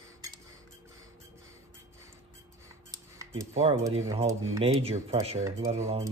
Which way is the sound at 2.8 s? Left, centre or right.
Centre.